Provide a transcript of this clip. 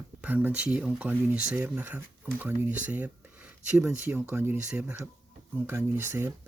ผ่านบัญชีองค์กรยูนิเซฟนะครับ องค์กรยูนิเซฟ ชื่อบัญชีองค์กรยูนิเซฟนะครับ องค์การยูนิเซฟ